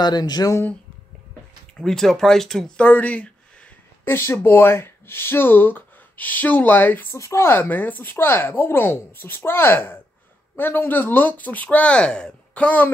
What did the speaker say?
Out in June. Retail price $230. It's your boy, Shug, Shoe Life. Subscribe, man. Subscribe. Hold on. Subscribe. Man, don't just look. Subscribe. Comment.